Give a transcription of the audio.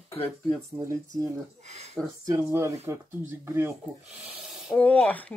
Капец, налетели. Растерзали, как тузик грелку. О,